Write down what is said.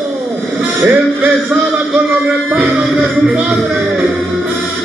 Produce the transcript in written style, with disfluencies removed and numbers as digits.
Empezaba con los reparos de su padre.